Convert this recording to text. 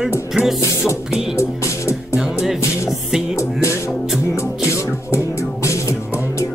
Le plus surpris dans ma vie, c'est le trou qu'il y a au bout du monde.